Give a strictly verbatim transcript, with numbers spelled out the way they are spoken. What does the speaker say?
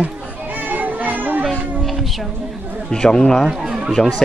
Giống nó giống.